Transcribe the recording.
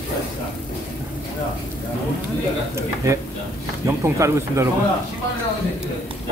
예, 염통 자르고 있습니다, 여러분.